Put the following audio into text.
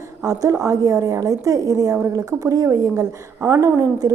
அதுல் ஆகியோரை அழைத்து இதை அவர்களுக்கு புரிய வையுங்கள். ஆண்டவனின்.